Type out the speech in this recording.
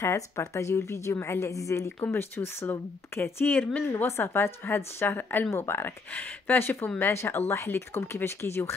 بارطاجيو الفيديو مع اللي عزيز عليكم باش توصلوا بكثير من الوصفات في هذا الشهر المبارك. فشوفوا ما شاء الله حليت لكم كيفاش كيجيو.